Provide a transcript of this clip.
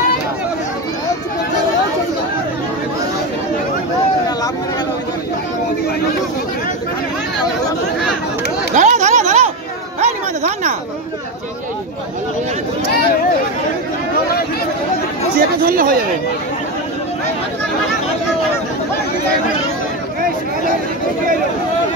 ধরো ধরো ধরো, এই নিমাই ধর না, চেপে ধরলে হয়ে যাবে।